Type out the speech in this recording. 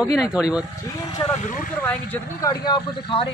होगी नहीं थोड़ी बहुत? जी, इंशाल्लाह ज़रूर करवाएंगे। जितनी गाड़ियाँ आपको दिखा रहे।